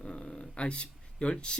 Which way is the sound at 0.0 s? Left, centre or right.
Left.